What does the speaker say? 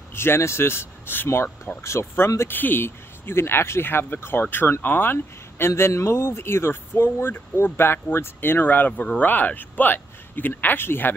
Genesis SmartPark. So from the key, you can actually have the car turn on and then move either forward or backwards in or out of a garage. But you can actually have